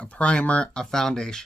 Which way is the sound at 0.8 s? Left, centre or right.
Centre.